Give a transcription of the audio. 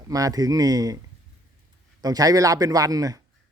มาถึงนี่ ต้องใช้เวลาเป็นวันนะ